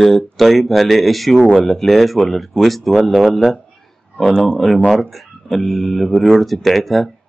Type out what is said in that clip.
Type، هل هي issue ولا clash ولا request ولا remark، ال priority بتاعتها.